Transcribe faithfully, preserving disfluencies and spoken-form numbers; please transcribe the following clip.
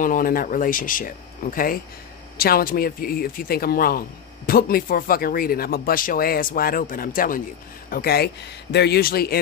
On in that relationship, okay? Challenge me if you if you think I'm wrong. Book me for a fucking reading. I'm gonna bust your ass wide open. I'm telling you, okay? They're usually in.